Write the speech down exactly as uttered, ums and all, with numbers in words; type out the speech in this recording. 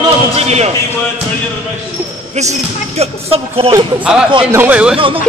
Not the video. This is stop recording. Stop recording. No, wait, wait. No, no.